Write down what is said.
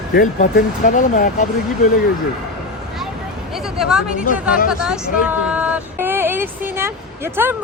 Gel pateni çıkaralım, ayakkabını giy, böyle geleceğiz. Neyse, devam edeceğiz arkadaşlar. Elif Sinem yeter mi?